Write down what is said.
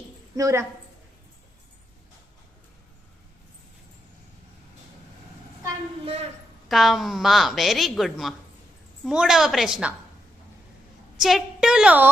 నూరా. కమ్మ. కమ్మ. Very good మా. మూడవ ప్రశ్న, చెట్టులో